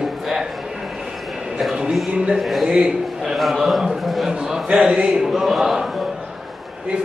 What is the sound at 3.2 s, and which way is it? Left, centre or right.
A man's voice, centre.